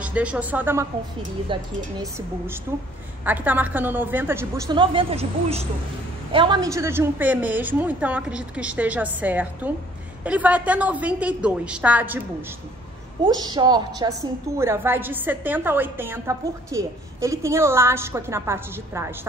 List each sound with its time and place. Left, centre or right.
0.0 s a woman's voice: centre